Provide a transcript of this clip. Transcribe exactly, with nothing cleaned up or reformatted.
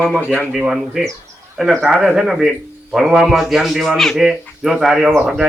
ભણવામાં ધ્યાન દેવાનું છે. એટલે તારે છે ને બેન, ભણવામાં ધ્યાન દેવાનું છે. જો તારી હવે હગાઈ.